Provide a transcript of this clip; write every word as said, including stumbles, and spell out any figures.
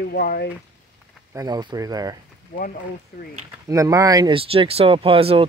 Y. And oh three there. one oh three. And then mine is Jigsaw Puzzle.